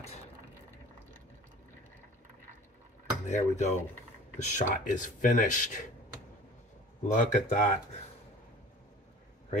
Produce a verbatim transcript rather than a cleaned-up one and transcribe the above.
And there we go. The shot is finished. Look at that.